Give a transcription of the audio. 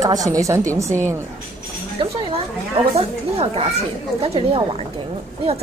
價錢你想點先？咁所以咧，我覺得呢個價錢，跟住呢個環境，呢個。